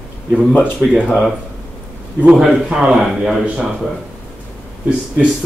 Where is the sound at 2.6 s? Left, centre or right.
Centre.